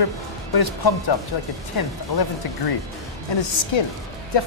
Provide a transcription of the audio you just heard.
But it's pumped up to like the 10th, 11th degree. And the skin definitely.